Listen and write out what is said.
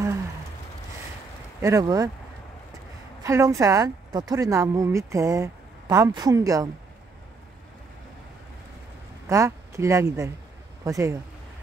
여러분, 팔룡산 도토리나무 밑에 밤 풍경과 길냥이들 보세요.